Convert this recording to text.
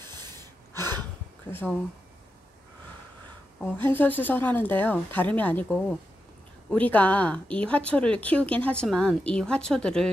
그래서 횡설수설 하는데요. 다름이 아니고 우리가 이 화초를 키우긴 하지만 이 화초들을